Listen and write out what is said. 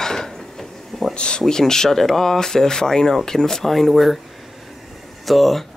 Once we can shut it off, if I can find where the